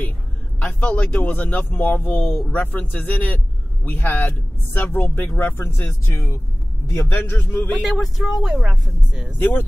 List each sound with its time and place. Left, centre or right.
0.7 s speech: left
7.8 s speech: centre
8.6 s speech: centre
9.4 s speech: left